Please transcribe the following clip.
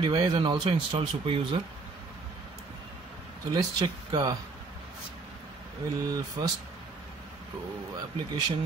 Device and also install SuperUser. So let's check. We'll first go application.